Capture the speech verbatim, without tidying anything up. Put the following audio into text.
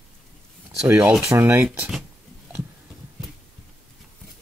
So you alternate.